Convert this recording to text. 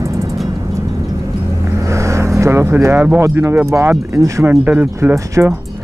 चलो फिर यार, बहुत दिनों के बाद इंस्ट्रूमेंटल क्लस्टर।